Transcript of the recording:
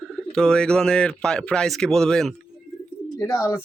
তো এগুলোর প্রাইস কি বলবেন? এটা আলোচনা।